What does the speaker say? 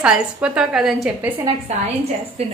అలసిపోతావు కదని చెప్పేసి నాకు సాయం చేస్తున్నారు.